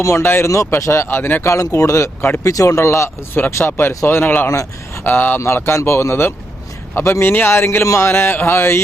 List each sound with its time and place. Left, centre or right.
0.2 s speech: left
0.4 s speech: left
1.0 s speech: left
1.5 s speech: left
2.4 s speech: left
3.3 s speech: left
5.5 s a sound: left